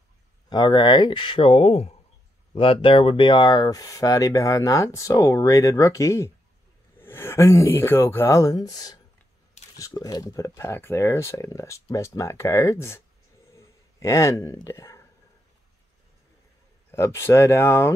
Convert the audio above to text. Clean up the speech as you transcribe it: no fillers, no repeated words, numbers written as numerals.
Okay, so that there would be our fatty behind that. So, rated rookie, Nico Collins. Just go ahead and put a pack there so I can rest my cards. And upside down.